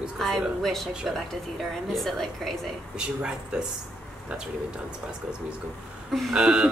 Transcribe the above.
I wish I could go back to theater. I miss it like crazy. We should write this. That's already been done, Spice Girls musical.